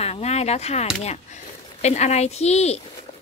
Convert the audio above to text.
าง่ายแล้วถ่านเนี่ย เป็นอะไรที่